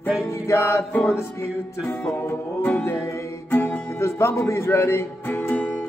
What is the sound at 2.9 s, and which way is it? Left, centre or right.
Music, left.